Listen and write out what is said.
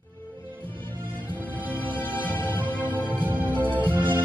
(no speech)